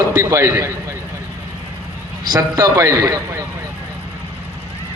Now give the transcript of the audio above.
पाहिजे, सत्ता पाहिजे.